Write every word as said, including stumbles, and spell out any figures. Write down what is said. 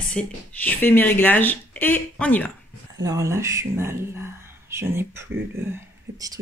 C'est, je fais mes réglages et on y va. Alors là, je suis mal. Je n'ai plus le, le petit truc.